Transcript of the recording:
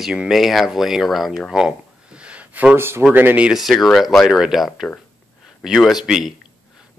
You may have laying around your home. First, we're going to need a cigarette lighter adapter, USB.